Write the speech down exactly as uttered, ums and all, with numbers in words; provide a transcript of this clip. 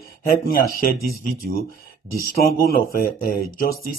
Help me and share this video. The struggle of uh, uh, justice.